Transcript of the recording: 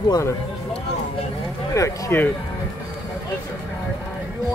Iguana. Isn't that cute?